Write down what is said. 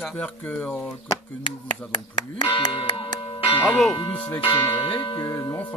J'espère que nous vous avons plu, que vous nous sélectionnerez, que nous on fera.